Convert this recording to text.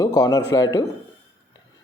Corner flat.